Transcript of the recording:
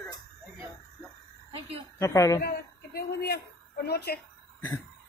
Thank you. No problem. De nada, que tenga un buen día o noche.